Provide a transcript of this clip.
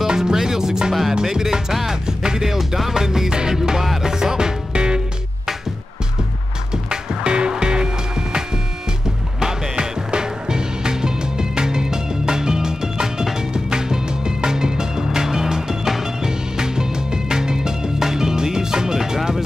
Radios expired. Maybe they tired. Maybe their odometer needs to be rewired or something. My bad. Can you believe some of the drivers